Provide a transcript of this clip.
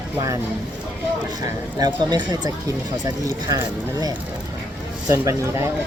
วันนะคะ แล้วก็ไม่เคยจะกินเขาสักทีผ่านอยู่นั่นแหละ จนวันนี้ได้โอ